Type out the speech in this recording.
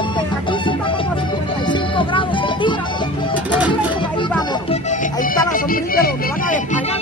Aquí sí está como a 55 grados centígrados. Ahí vámonos. Ahí está la sombrilla donde van a allá.